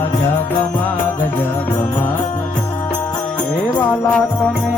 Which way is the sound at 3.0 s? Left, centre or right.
Centre.